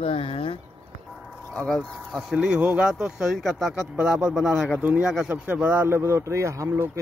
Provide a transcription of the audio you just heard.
रहे हैं। अगर असली होगा तो शरीर का ताकत बराबर बना रहेगा। दुनिया का सबसे बड़ा लेबोरेटरी हम लोग के।